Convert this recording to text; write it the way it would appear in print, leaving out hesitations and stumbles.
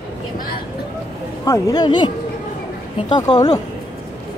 Ay, ini. Kita ko lu.